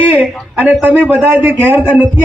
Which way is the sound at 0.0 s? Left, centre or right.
Right.